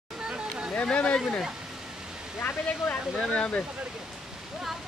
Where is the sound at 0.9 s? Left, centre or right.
Left.